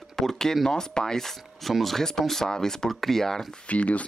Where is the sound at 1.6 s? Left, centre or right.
Centre.